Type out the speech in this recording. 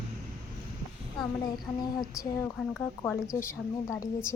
আমরা এখানে হচ্ছে ওখানকার কলেজের সামনে দাঁড়িয়েছি।